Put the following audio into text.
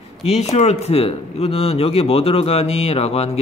In short, 이거는 여기에 뭐 들어가니? 라고 하는 게.